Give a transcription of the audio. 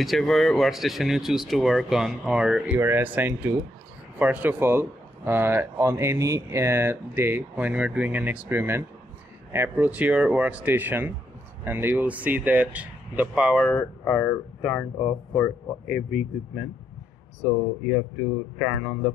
Whichever workstation you choose to work on or you are assigned to, first of all, on any day when you are doing an experiment, approach your workstation and you will see that the power are turned off for every equipment. So you have to turn on the